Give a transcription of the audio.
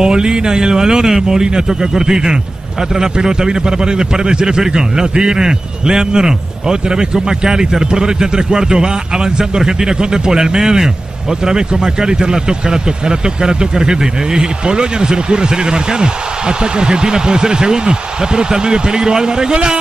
Molina y el balón, Molina toca cortito. Atrás la pelota viene para Paredes, Paredes el esférico. La tiene Leandro. Otra vez con McAllister por derecha en tres cuartos. Va avanzando Argentina con De Paul al medio. Otra vez con McAllister, la toca, la toca, la toca, la toca Argentina. Y Polonia no se le ocurre salir a marcar. Ataca Argentina, puede ser el segundo. La pelota al medio, peligro, Álvarez, ¡golazo!